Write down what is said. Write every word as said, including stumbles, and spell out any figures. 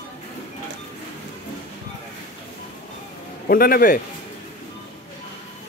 কোনটা নেবে?